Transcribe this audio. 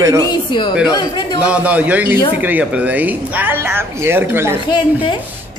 Inicio. Pero, yo de frente no, yo al inicio sí creía, pero de ahí, a la miércoles. La gente.